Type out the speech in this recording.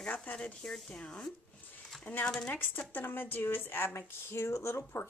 I got that adhered down. And now the next step that I'm going to do is add my cute little porky.